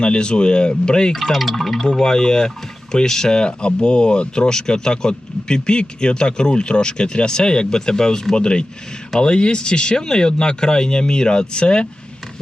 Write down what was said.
Сигналізує, brake там буває, пише, або трошки отак от піпік, і отак руль трошки трясе, якби тебе взбодрить. Але є ще в неї одна крайня міра, це.